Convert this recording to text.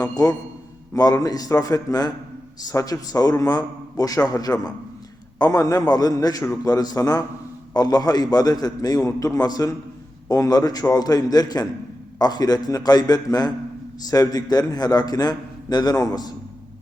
Kork, malını israf etme, saçıp savurma, boşa harcama. Ama ne malın ne çocukların sana Allah'a ibadet etmeyi unutturmasın, onları çoğaltayım derken ahiretini kaybetme, sevdiklerin helakine neden olmasın.